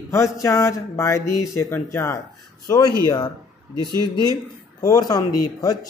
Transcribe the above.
First charge by the second charge. So here this is the force on the first.